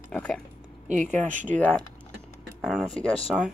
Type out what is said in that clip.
Okay, you can actually do that. I don't know if you guys saw it.